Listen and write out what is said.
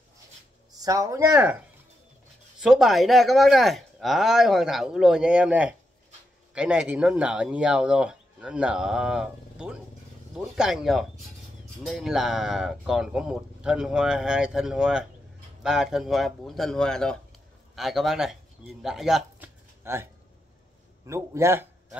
6 nhá. Số 7 này các bác này. Đấy, hoàng thảo u lồi nhà em này. Cái này thì nó nở nhiều rồi, nó nở bốn cành rồi. Nên là còn có một thân hoa, hai thân hoa, ba thân hoa, bốn thân hoa thôi. Ai các bác này, nhìn đã chưa? Đây. Nụ nhá.